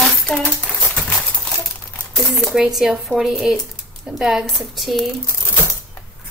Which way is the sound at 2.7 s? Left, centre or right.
Centre.